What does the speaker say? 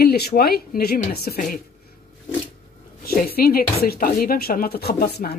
كل شوي نجي بنسفها هيك، شايفين هيك تصير تقليبه مشان ما تتخبص معنا.